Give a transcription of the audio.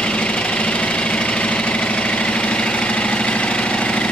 (no speech)